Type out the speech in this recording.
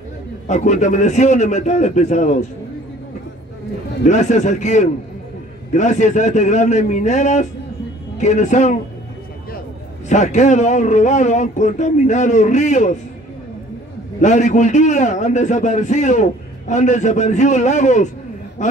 A contaminación de metales pesados. ¿Gracias a quién? Gracias a estas grandes mineras quienes han saqueado, han robado, han contaminado ríos. La agricultura, han desaparecido lagos.